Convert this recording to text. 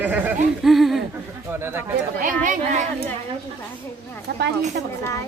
ก็ได้ก็ได้ แพงแพง สบายดีสบาย